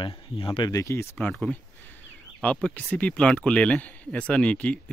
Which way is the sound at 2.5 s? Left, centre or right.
Centre.